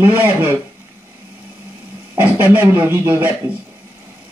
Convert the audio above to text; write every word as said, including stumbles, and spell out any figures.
Ну ладно. Останавливаю видеозапись.